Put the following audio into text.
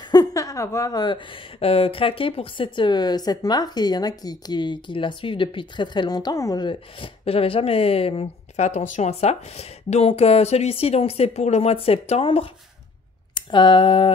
à avoir craqué pour cette marque. Et il y en a qui la suivent depuis très très longtemps. Moi, j'avais jamais fait attention à ça. Donc celui-ci, donc c'est pour le mois de septembre.